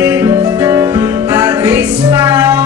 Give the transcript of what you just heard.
But his